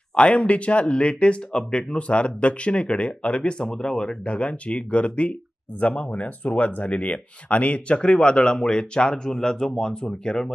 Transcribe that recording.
IMDच्या latest अपडेटनुसार दक्षिणेकडे अरबी समुद्रावर ढगांची गर्दी जमा होण्यास सुरुवात झालेली आहे आणि चक्रीवादळामुळे 4 जूनला जो मान्सून केरळ.